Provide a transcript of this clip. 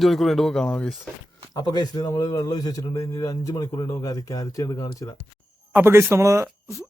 5 മണിക്കൂർ കഴിയുമ്പോൾ കാണാം ഗൈസ്. അപ്പോൾ ഗൈസ്, നമ്മൾ വെള്ളം ഒഴിച്ച് വെച്ചിട്ടുണ്ട്. ഇനി ഒരു 5 മണിക്കൂർ കഴിയുമ്പോൾ നമുക്ക് അരച്ചുകൊണ്ട് കാണിച്ചു തരാം. അപ്പോൾ ഗൈസ്, നമ്മൾ